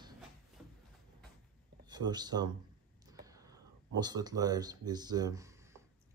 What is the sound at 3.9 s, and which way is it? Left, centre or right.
Speech, centre.